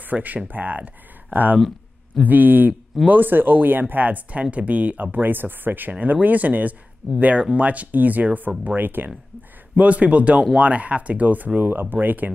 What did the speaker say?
Friction pad. Most of the OEM pads tend to be abrasive friction, and the reason is they're much easier for break-in. Most people don't want to have to go through a break-in.